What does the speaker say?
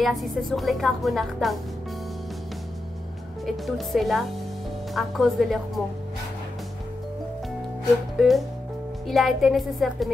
Assise sur les carbonardins. Et tout cela à cause de leurs mots. Pour eux, il a été nécessaire de